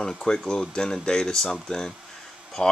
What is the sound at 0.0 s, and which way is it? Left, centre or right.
Speech, centre.